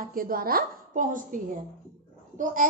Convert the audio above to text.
के द्वारा पहुंचती है। तो।